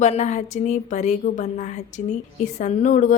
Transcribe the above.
ಬಣ್ಣ ಹಚ್ಚಿನಿ, ಪರಿಗೂ ಬಣ್ಣ ಹಚ್ಚಿನಿ. ಈ ಸಣ್ಣ ಹುಡುಗರು.